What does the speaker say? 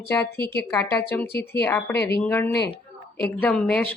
ચમચાથી કે કાંટા ચમચીથી આપણે રીંગણને એકદમ મેશ.